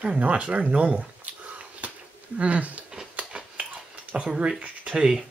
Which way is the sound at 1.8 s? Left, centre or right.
Right.